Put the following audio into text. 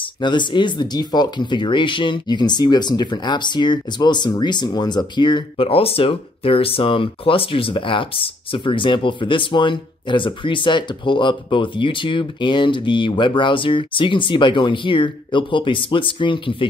Now this is the default configuration. You can see we have some different apps here, as well as some recent ones up here, but also there are some clusters of apps. So for example, for this one, it has a preset to pull up both YouTube and the web browser. So you can see by going here, it'll pull up a split screen configuration.